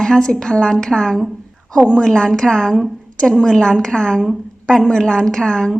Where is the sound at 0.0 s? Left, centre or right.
Centre.